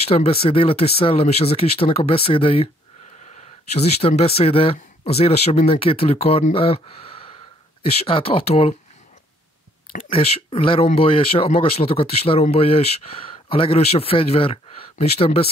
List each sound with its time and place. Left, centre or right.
0.1 s speech: centre
3.7 s speech: centre
9.9 s speech: centre